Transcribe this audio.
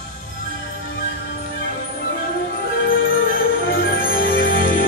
(no speech)